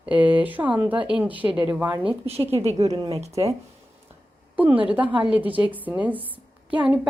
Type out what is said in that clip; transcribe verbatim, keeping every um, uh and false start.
E, şu anda endişeleri var, net bir şekilde görünmekte. Bunları da halledeceksiniz. Yani